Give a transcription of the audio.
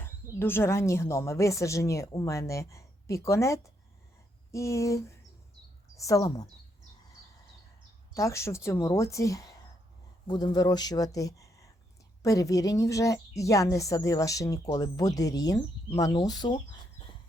Дуже ранні гноми. Висаджені у мене піконет і саламон. Так що в цьому році будемо вирощувати перевірені вже. Я не садила ще ніколи бодерін, манусу.